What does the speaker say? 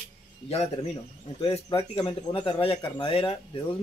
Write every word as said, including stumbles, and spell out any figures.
Y ya la termino. Entonces prácticamente por una atarraya carnadera de dos